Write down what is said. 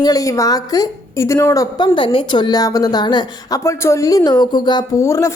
നിങ്ങൾ ഈ വാക്ക് ഇതിനോടൊപ്പം തന്നെ ചൊല്ലാവുന്നതാണ്. അപ്പോൾ ചൊല്ലി നോക്കുക, പൂർണ്ണ.